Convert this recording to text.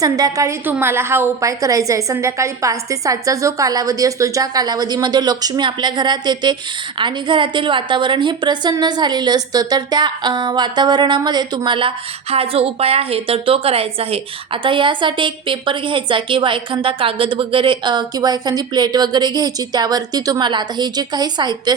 संध्याकाळी तुम्हाला हा उपाय करायचा आहे. संध्याकाळी 5 ते 7चा जो कालावधी असतो, ज्या कालावधीमध्ये लक्ष्मी आपल्या घरात येते आणि घरातील वातावरण हे प्रसन्न झालेलं असतं, तर त्या वातावरणामध्ये तुम्हाला हा जो उपाय आहे तर तो करायचा आहे. आता यासाठी एक पेपर घ्यायचा किंवा एखादा कागद वगैरे किंवा एखादी प्लेट वगैरे घ्यायची, त्यावरती तुम्हाला आता हे जे काही साहित्य